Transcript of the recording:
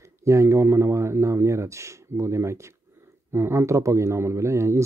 Yangi olma navini yaratish. Bu demak antropogen omil bilan, ya'ni.